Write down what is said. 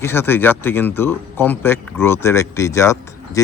একই সাথে এই জাতটি কিন্তু কম্প্যাক্ট গ্রোথের একটি জাত। যে